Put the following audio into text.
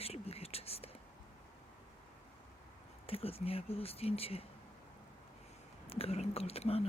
Śluby wieczyste. Tego dnia było zdjęcie Goldmana.